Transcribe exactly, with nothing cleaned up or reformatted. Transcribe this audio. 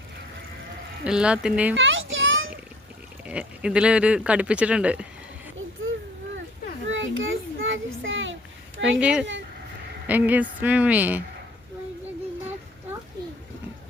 എല്ലാത്തിന്റെയും ഇതിലൊരു കടിപ്പിച്ചിട്ടുണ്ട്. It is not the same. Thank you. Thank you, Mimi. We're not talking.